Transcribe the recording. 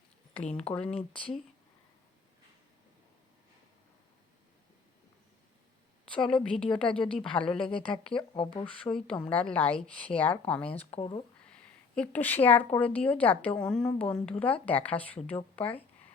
Clean করে নিচ্ছি। চলো, ভিডিওটা যদি ভালো লেগে থাকে অবশ্যই তোমরা like, share, comments করো, একটু শেয়ার করে দিও যাতে অন্য বন্ধুরা দেখার সুযোগ পায়।